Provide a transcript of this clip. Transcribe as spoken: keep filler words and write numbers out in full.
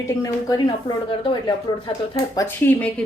Editing ને એવું કરીને અપલોડ કરી દઉં, એટલે અપલોડ થતો થાય. પછી મેં કીધું.